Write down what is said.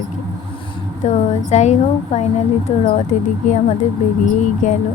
কি। তো যাই হোক, ফাইনালি তো রথ এদিকে আমাদের বেরিয়েই গেল।